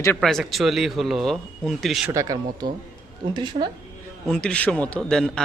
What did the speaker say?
এটার price actually হলো 2900 টাকার মতো, 2900 না 2900 মতো। দেন।